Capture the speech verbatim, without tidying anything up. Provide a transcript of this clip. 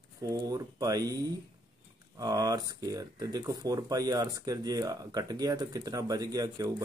four pi r square. तो देखो four pi are square J cut गया तो कितना बच गया, क्यू।